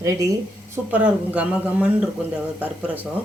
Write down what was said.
Ready. சூப்பராக இருக்கும், கம கமன்னு இருக்கும் இந்த பருப்பு ரசம்.